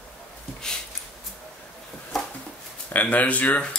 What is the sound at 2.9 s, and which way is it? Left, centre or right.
Speech, left.